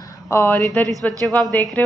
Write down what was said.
और इधर इस बच्चे को आप देख रहे हो।